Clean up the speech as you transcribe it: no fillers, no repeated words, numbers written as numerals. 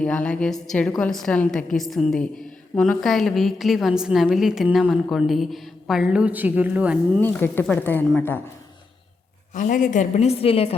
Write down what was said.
అలాగే చెడు కొలెస్ట్రాల్ని తగ్గిస్తుంది. మునక్కాయలు వీక్లీ వన్స్ నమిలి తిన్నామనుకోండి, పళ్ళు చిగుళ్ళు అన్నీ గట్టిపడతాయి అన్నమాట. అలాగే గర్భిణీ స్త్రీలే.